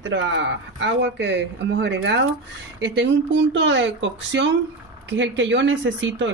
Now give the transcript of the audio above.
Nuestra agua que hemos agregado está en un punto de cocción que es el que yo necesito.